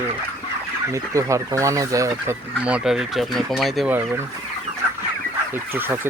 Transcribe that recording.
মৃত্যু হার কমানো যায়, অর্থাৎ মর্টালিটি আপনি কমাইতে পারবেন। একটু সচেতন।